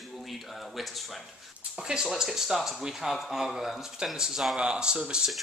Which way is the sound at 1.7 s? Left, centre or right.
Centre.